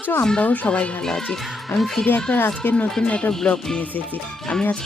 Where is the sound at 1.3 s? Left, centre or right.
Centre.